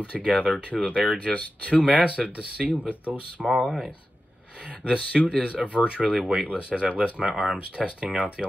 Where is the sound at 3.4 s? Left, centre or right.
Centre.